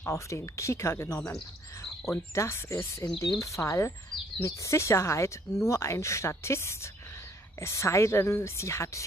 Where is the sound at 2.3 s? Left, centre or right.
Left.